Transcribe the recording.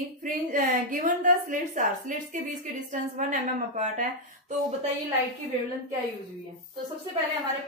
Fringe given the slits are, slits के बीच की distance 1 mm apart है, तो बताइए लाइट की वेवलेंथ क्या यूज हुई है। तो सबसे पहले हमारे